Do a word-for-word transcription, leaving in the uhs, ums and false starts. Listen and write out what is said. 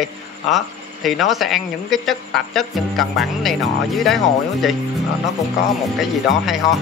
Đó, thì nó sẽ ăn những cái chất tạp chất, những cặn bẩn này nọ dưới đáy hồ đúng không chị? Đó, nó cũng có một cái gì đó hay ho.